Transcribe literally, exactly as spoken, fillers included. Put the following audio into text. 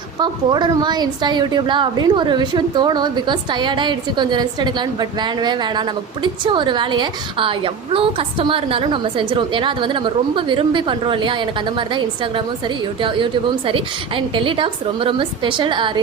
அப்பா போடணுமா இன்ஸ்டா யூடியூப்ல அப்படின்னு ஒரு விஷயம் தோணும். Because டயர்டாகிடுச்சு, கொஞ்சம் ரெஸ்ட் எடுக்கலான்னு. பட் வேணவே வேணாம். நமக்கு பிடிச்ச ஒரு வேலையை எவ்வளோ கஷ்டமாக இருந்தாலும் நம்ம செஞ்சிருவோம். ஏன்னா அது வந்து நம்ம ரொம்ப விரும்பி பண்ணுறோம் இல்லையா? எனக்கு அந்த மாதிரி தான் இன்ஸ்டாகிராமும் சரி, யூடியூப் யூடியூபும் சரி. அண்ட் டெலிடாக்ஸ் ரொம்ப ரொம்ப ஸ்பெஷல்.